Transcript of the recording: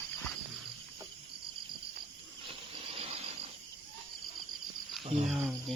Iya.